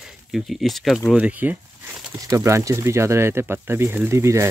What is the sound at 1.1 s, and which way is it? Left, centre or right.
Speech, centre.